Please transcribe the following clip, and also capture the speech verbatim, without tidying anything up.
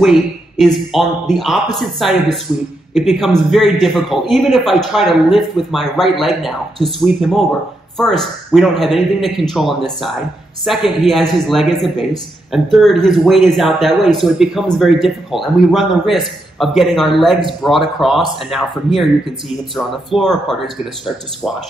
Weight is on the opposite side of the sweep, it becomes very difficult. Even if I try to lift with my right leg now to sweep him over, first, we don't have anything to control on this side. Second, he has his leg as a base. And third, his weight is out that way, so it becomes very difficult. And we run the risk of getting our legs brought across, and now from here, you can see hips are on the floor, our partner is gonna start to squash.